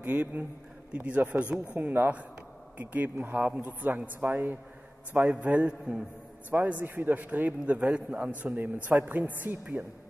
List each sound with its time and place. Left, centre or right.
0.0 s a man's voice: right